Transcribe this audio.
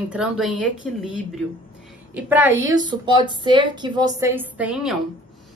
Entrando em equilíbrio. E para isso, pode ser que vocês tenham